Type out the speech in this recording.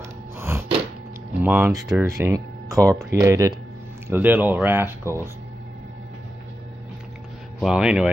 Monsters Incorporated, Little Rascals. Well, anyway.